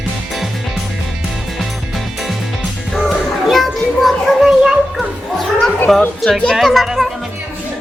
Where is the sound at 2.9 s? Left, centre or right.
Centre.